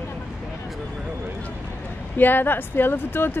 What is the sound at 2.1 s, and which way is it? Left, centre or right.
Speech, left.